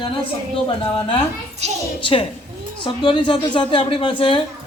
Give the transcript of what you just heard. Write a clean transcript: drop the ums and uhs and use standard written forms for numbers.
શબ્દો બનાવવાના છે. શબ્દોની સાથે સાથે આપણી પાસે.